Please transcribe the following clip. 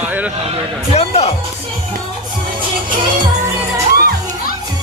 피한다.